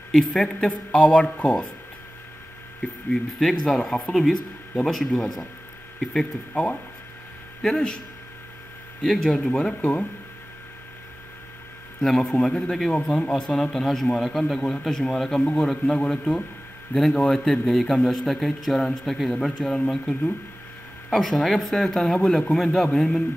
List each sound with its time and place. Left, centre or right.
0.1 s a man's voice: centre
3.1 s speech: centre
6.5 s a man's voice: centre
9.0 s speech: centre
9.5 s speech: centre
12.0 s a man's voice: centre
21.2 s a man's voice: centre